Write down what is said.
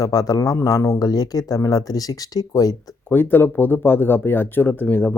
பார்த்தலாம். நான் உங்கள் ஏகே தமிழா 360 குவைத். குவைத்தில் பொது பாதுகாப்பை அச்சுறுத்தும் விதமாக.